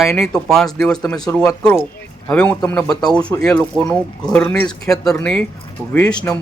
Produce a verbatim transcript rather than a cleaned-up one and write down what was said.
કાંઈ નહીં તો પાંચ દિવસ તમે શરૂઆત કરો. હવે હું તમને બતાવું છું એ લોકોનું ઘરની જ ખેતરની વીસ નંબર.